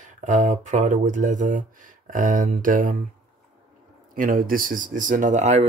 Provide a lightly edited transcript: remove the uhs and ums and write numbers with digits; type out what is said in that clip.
Prada with leather, and you know, this is another.